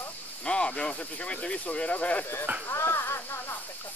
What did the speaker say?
No, abbiamo semplicemente visto che era aperto. Ah, no, no, perché.